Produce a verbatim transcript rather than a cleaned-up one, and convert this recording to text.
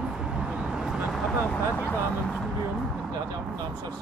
Als mein Papa fertig war mit dem Studium, der hat ja auch in Darmstadt.